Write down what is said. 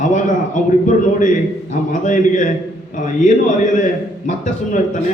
ಆವಾಗ ಅವರಿಬ್ಬರು ನೋಡಿ ಆ ಮಾದಯ್ಯನಿಗೆ ಏನೂ ಅರಿಯದೆ ಮತ್ತೆ ಸುಮ್ಮನೆ ಇರ್ತಾನೆ.